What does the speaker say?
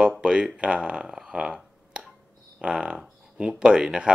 เป่ย หูเป่ยนะครับ